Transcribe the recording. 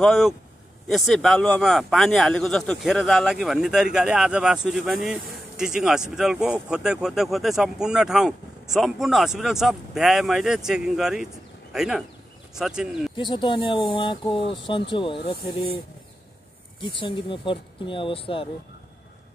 सहयोग यसै बालुवामा पानी हालेको जस्तो खेर जाला कि भन्ने तरिकाले आज बाँसुरी पनि टिचिङ हस्पिटलको खोज्दै खोज्दै खोज्दै सम्पूर्ण ठाउँ, सम्पूर्ण हस्पिटल सब भ्याएँ मैले, चेकिङ गरेँ होइन सचिन। त्यसो त अनि अब उहाँको सन्चो भएर फेरि गीत सङ्गीतमा फर्किने अवस्थाहरू।